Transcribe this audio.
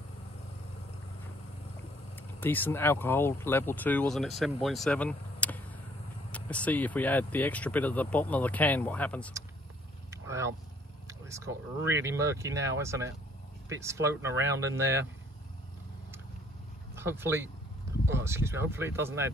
Decent alcohol level 2, wasn't it? 7.7. Let's see if we add the extra bit of the bottom of the can, what happens. Well, it's got really murky now, isn't it? Bits floating around in there. Hopefully, oh, excuse me, hopefully it doesn't add